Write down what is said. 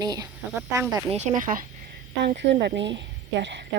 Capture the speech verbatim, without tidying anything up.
นี่เราก็ตั้งแบบนี้ใช่ไหมคะ ตั้งขึ้นแบบนี้ เดี๋ยวเดี๋ยว